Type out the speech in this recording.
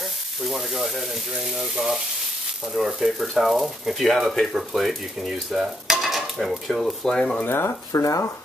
We want to go ahead and drain those off onto our paper towel. If you have a paper plate, you can use that. And we'll kill the flame on that for now.